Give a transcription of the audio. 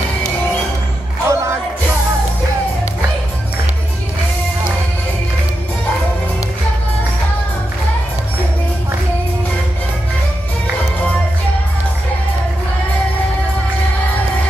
Oh, I just can't wait to begin. Oh, we just can't wait to begin. Oh, I just can't wait.